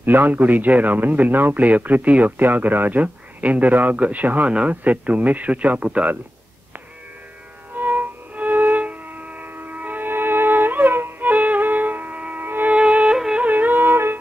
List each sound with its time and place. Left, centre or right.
0.0 s speech: right
7.7 s music: right
12.7 s music: centre; by 14.1 s right